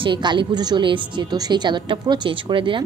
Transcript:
কালী পুজো চলে এসছে, তো সেই চাদরটা পুরো চেঞ্জ করে দিলাম।